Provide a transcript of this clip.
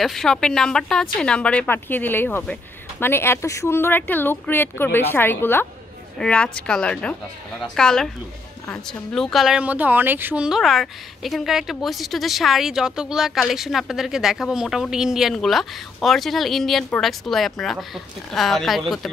শপের নাম্বারটা আছে, নাম্বারে পাঠিয়ে দিলেই হবে। মানে এত সুন্দর একটা লুক ক্রিয়েট করবে এই শাড়িগুলা। রাজ কালার না কালার, আচ্ছা ব্লু কালারের মধ্যে অনেক সুন্দর। আর এখানকার একটা বৈশিষ্ট্য যে শাড়ি যতগুলা কালেকশন আপনাদেরকে দেখাবো মোটামুটি ইন্ডিয়ানগুলা, অরিজিনাল ইন্ডিয়ান প্রোডাক্টসগুলাই আপনারা কালেক্ট করতে।